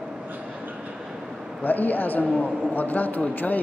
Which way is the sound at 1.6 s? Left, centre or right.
Left.